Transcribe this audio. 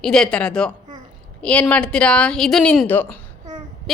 ಇದೇ ಥರದ್ದು. ಏನು ಮಾಡ್ತೀರಾ? ಇದು ನಿಂದು.